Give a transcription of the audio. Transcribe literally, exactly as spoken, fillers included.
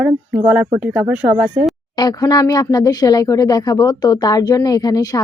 গলার পটির কাপড় সব আছে। এখন আমি আপনাদের সেলাই করে দেখাবো। তো তার জন্য এখানে।